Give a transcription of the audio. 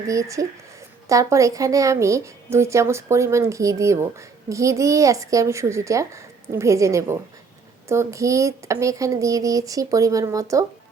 দিয়েছি। তারপর এখানে আমি 2 চামচ পরিমাণ ঘি দিব। ঘি দিয়ে আজকে আমি সুজিটা ভেজে নেব। তো ঘি আমি এখানে দিয়ে দিয়েছি পরিমাণ মতো।